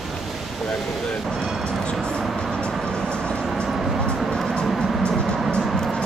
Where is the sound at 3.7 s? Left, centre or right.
Centre.